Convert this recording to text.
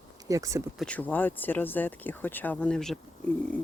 Як себе почувають ці розетки, хоча вони вже